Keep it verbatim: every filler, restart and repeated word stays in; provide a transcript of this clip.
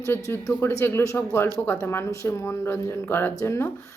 যুদ্ধ করেছে, এগুলো সব গল্প কথা মানুষের মনোরঞ্জন করার জন্য।